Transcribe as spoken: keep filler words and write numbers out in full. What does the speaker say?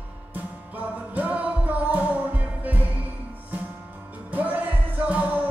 By the look on your face, the burden's on.